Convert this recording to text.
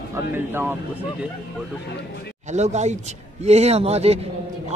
अब मिलता हूँ आपको सीधे photo shoot. Hello guys, ये है हमारे।